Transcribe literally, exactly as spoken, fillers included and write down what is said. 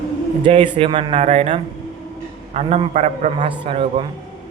జై శ్రీమన్నారాయణ. అన్నం పరబ్రహ్మ స్వరూపం.